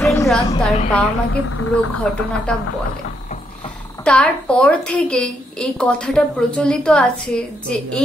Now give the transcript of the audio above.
তার বাবা মাকে পুরো ঘটনাটা বলে। তারপর থেকেই এই কথাটা প্রচলিত আছে যে।